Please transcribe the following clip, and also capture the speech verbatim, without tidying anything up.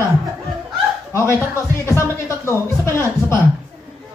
Okay, tatlo. Sige, kasama niyo yung tatlo. Isa pa yan, isa pa.